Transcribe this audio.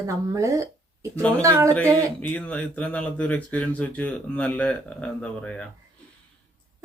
നമ്മള് ഇത്രയും നമുക്ക് നാളത്തെ ഇത്രയും നാളത്തെ ഒരു എക്സ്പീരിയൻസ് വെച്ച് നല്ല, എന്താ പറയാ.